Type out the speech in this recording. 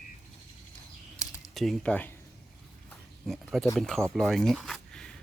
ทิ้งไป เนี่ยก็จะเป็นขอบรอยอย่างนี้